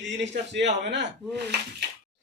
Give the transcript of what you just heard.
জিনিসটা শুয়ে হবে না।